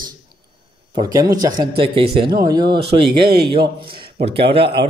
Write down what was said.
Porque hay mucha gente que dice, no, yo soy gay, yo... Porque ahora.